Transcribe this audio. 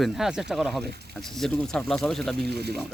হ্যাঁ, চেষ্টা করা হবে। আচ্ছা। যেটুকু সারপ্লাস হবে সেটা বিক্রি করে দিব আমরা।